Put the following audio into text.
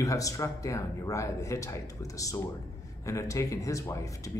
You have struck down Uriah the Hittite with the sword, and have taken his wife to be